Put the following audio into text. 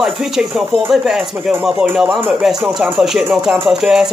Life it changed, not for the best. My girl, my boy, now I'm at rest. No time for shit, no time for stress.